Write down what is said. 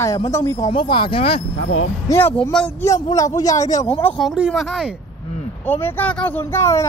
มันต้องมีของมาฝากใช่ไหม ครับผม เนี่ยผมมาเยี่ยมผู้หลักผู้ใหญ่เนี่ยผมเอาของดีมาให้ โอเมก้า909เลยนะ